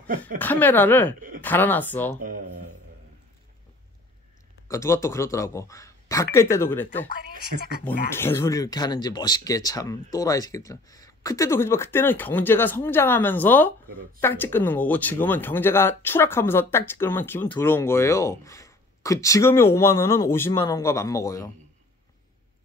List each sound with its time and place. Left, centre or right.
0.4 s speech: centre
4.6 s speech: centre
7.5 s speech: right
8.1 s speech: centre